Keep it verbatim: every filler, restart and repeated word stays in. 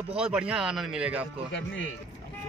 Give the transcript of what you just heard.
बहुत बढ़िया आनंद मिलेगा आपको। करनी।